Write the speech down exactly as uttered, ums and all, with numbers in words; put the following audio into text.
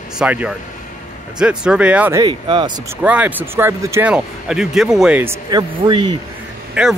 Side yard. That's it. Survey out. Hey, uh, subscribe, subscribe to the channel. I do giveaways every, every.